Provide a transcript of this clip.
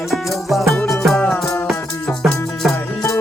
আইয়ো বাউল বাড়ি, তুমি আইয়ো।